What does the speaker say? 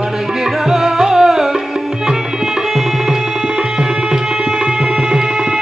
வணங்கினான்.